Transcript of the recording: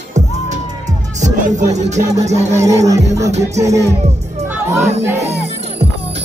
Sorry for the time, takarerwa nemaveteran.